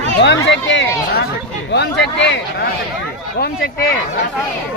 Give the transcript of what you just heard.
Om Shakti, Om Shakti, Om Shakti.